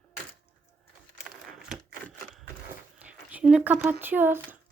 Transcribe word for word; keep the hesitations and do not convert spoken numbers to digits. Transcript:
Şimdi kapatıyoruz.